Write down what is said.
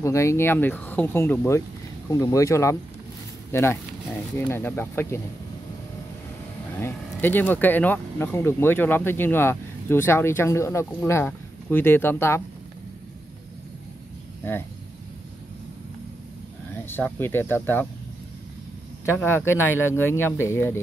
Của người anh em thì không được mới, không được mới cho lắm. Đây này, cái này nó bạc phách này. Đấy. Thế nhưng mà kệ nó không được mới cho lắm, thế nhưng mà dù sao đi chăng nữa nó cũng là QT88. Đây. Đấy, sáp QT88. Chắc cái này là người anh em để.